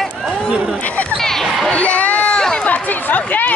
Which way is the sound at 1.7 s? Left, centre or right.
Left.